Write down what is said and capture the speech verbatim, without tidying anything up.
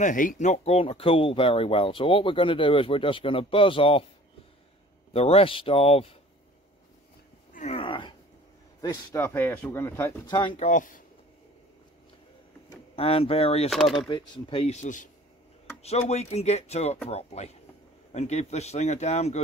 To heat, not going to cool very well. So what we're going to do is we're just going to buzz off the rest of this stuff here. So we're going to take the tank off and various other bits and pieces so we can get to it properly and give this thing a damn good